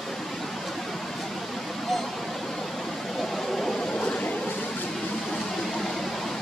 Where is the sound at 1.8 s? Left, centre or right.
Centre.